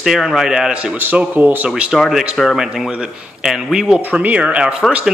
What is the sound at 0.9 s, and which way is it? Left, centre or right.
Speech, right.